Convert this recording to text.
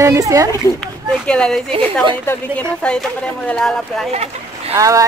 Diciendo? Es que la decía que está bonito el bikini rosadito para modelar a la playa. Ah, va.